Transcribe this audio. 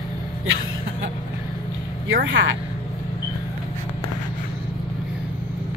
Your hat.